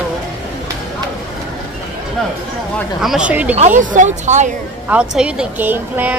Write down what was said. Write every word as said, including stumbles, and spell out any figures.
No, I'm gonna show you the game. I was so tired. I'll tell you the game plan.